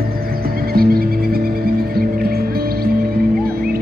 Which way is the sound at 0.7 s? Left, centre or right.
Right.